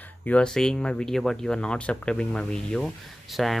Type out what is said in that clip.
You are seeing my video but you are not subscribing my video. So I